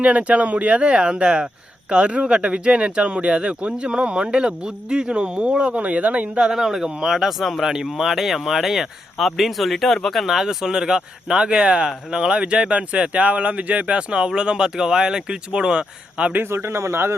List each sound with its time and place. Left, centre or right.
0.0 s speech: right
6.4 s speech: centre
7.6 s speech: centre
16.4 s a man's voice: right